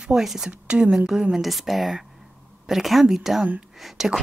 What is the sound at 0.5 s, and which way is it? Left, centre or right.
Speech, right.